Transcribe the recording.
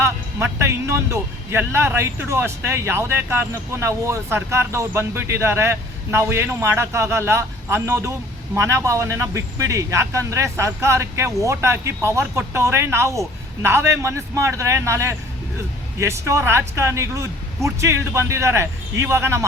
ಮತ್ತು ಇನ್ನೊಂದು, ಎಲ್ಲ ರೈತರು ಅಷ್ಟೇ, ಯಾವುದೇ ಕಾರಣಕ್ಕೂ ನಾವು ಸರ್ಕಾರದವ್ರು ಬಂದ್ಬಿಟ್ಟಿದ್ದಾರೆ, ನಾವು ಏನು ಮಾಡೋಕ್ಕಾಗಲ್ಲ ಅನ್ನೋದು ಮನೋಭಾವನೆನ ಬಿಟ್ಬಿಡಿ. ಯಾಕಂದರೆ ಸರ್ಕಾರಕ್ಕೆ ಓಟ್ ಹಾಕಿ ಪವರ್ ಕೊಟ್ಟವರೇ ನಾವು. ನಾವೇ ಮನಸ್ಸು ಮಾಡಿದ್ರೆ ನಾಳೆ ಎಷ್ಟೋ ರಾಜಕಾರಣಿಗಳು ಕುರ್ಚಿ ಇಳಿದು ಬಂದಿದ್ದಾರೆ. ಇವಾಗ ನಮ್ಮ.